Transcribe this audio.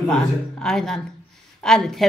Var. Aynen. Ali.